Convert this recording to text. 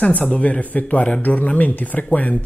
senza dover effettuare aggiornamenti frequenti.